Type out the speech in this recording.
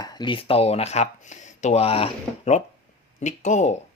Restore นะครับ ตัว รถ นิโก้